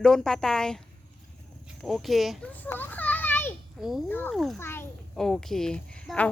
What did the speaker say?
โดนปลาตาย โอเค สูงคืออะไร โอ้ ดอกไฟ โอเค เอา